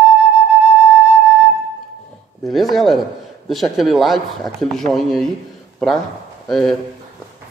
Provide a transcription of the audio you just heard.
Beleza, galera? Deixa aquele like, aquele joinha aí pra